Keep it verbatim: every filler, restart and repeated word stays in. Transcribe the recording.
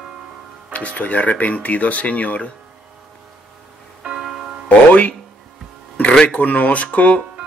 Estoy arrepentido, Señor. Hoy reconozco.